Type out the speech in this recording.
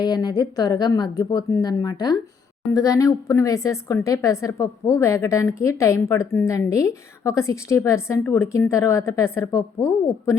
అనేది త్వరగా మగ్గిపోతుందన్నమాట. ముందుగానే ఉప్పును వేసేసుకుంటే పెసరపప్పు వేగడానికి టైం పడుతుందండి. ఒక 60% ఉడికిన తర్వాత పెసరపప్పు ఉప్పుని.